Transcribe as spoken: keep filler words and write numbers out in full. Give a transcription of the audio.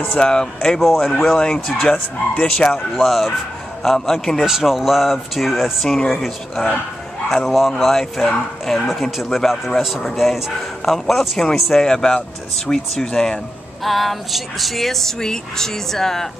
Is uh, able and willing to just dish out love, um, unconditional love to a senior who's uh, had a long life and, and looking to live out the rest of her days. Um, what else can we say about sweet Suzanne? Um, she, she is sweet. She's uh,